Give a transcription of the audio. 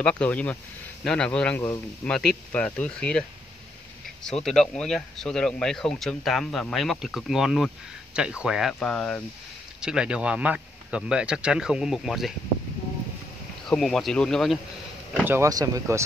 Bắc rồi nhưng mà nó là vô lăng của Matiz và túi khí đây. Số tự động các bác nhé, số tự động máy 0.8 và máy móc thì cực ngon luôn, chạy khỏe và chiếc này điều hòa mát, gầm bệ chắc chắn không có mục mọt gì, không mục mọt gì luôn các bác nhé. Em cho các bác xem cái cửa.